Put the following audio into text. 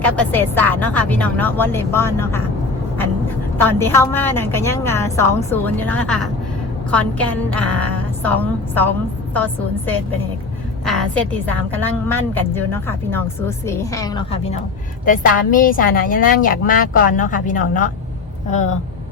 กับเกษตรศาสตร์เนาะค่ะพี่น้องเนาะวอลเลย์บอลเนาะค่ะ อันตอนที่เข้ามานั่นก็ยัง2-0อยู่เนาะค่ะ ขอนแก่น2-0เซตไปนี่ เซตที่3กำลังมั่นกันอยู่เนาะค่ะพี่น้องสูสีแห้งเนาะค่ะพี่น้อง แต่สามีชานะยังนั่งอยากมากก่อนเนาะค่ะพี่น้องเนาะเออ